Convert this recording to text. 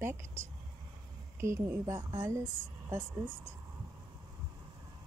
Respekt gegenüber alles, was ist.